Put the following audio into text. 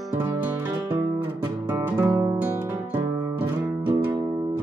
(no speech)